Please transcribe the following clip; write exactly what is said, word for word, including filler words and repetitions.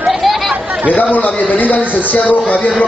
Le damos la bienvenida al licenciado Javier López.